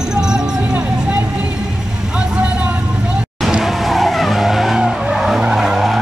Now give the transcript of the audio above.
Für euch hier, JP aus Irland.